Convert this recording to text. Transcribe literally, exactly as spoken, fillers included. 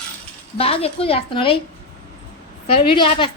బాగా ఎక్కువ చేస్తున్నావు. సరే, వీడియో ఆపేస్తా.